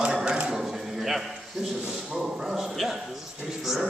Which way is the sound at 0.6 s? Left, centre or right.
Centre.